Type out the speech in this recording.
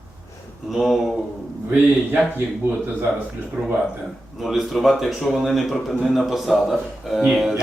Ну, Ви як їх будете зараз люструвати? Ну, люструвати, якщо вони не на посадах. Ні.